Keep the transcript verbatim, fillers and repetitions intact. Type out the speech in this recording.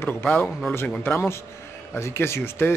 Preocupado, no los encontramos. Así que si ustedes